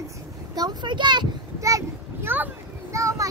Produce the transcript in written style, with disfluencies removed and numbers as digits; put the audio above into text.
Don't forget that you know my.